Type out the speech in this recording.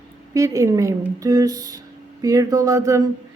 Bir ilmeğim düz, bir doladım.